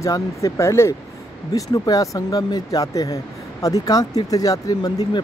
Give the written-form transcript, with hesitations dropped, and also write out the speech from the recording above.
जाने से पहले विष्णुप्रयाग संगम में जाते हैं। अधिकांश तीर्थयात्री मंदिर में